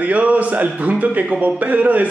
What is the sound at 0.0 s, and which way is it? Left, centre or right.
Speech, right.